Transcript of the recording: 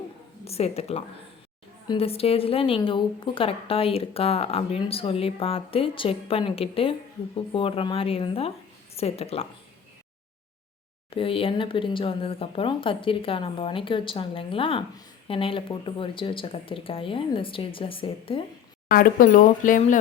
சேர்த்துக்கலாம். இந்த ஸ்டேஜில் நீங்கள் உப்பு கரெக்டாக இருக்கா அப்படின்னு சொல்லி பார்த்து செக் பண்ணிக்கிட்டு உப்பு போடுற மாதிரி இருந்தால் சேர்த்துக்கலாம். இப்போ எண்ணெய் பிரிஞ்சு வந்ததுக்கப்புறம் கத்திரிக்காய் நம்ம வணக்கி வச்சோம் இல்லைங்களா, எண்ணெயில் போட்டு பொரித்து வச்ச கத்திரிக்காயை இந்த ஸ்டேஜில் சேர்த்து அடுப்பு லோ ஃப்ளேமில்.